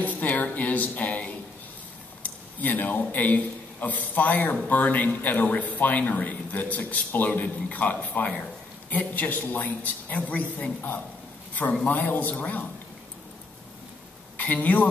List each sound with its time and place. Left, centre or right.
0.0 s a sound: left
2.2 s a man's voice: left
14.3 s a woman's voice: left